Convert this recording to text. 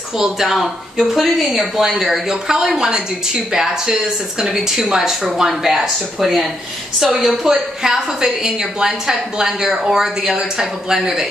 Cooled down, you'll put it in your blender. You'll probably want to do 2 batches. It's going to be too much for one batch to put in. So you'll put half of it in your Blendtec blender or the other type of blender that